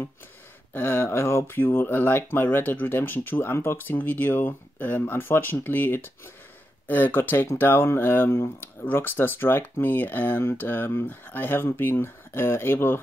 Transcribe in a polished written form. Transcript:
I hope you liked my Red Dead Redemption 2 unboxing video. Unfortunately, it got taken down. Rockstar striked me, and I haven't been able.